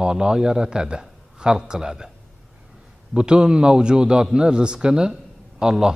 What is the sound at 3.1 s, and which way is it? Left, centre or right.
A man's voice, centre.